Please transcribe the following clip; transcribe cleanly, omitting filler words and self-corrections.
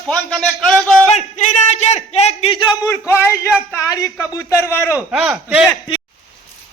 Phone તમે કર્યો તો? પણ એના ઘેર એક બીજો મૂર્ખો આવી ગયો, કાળી કબૂતર વાળો. હા, તે?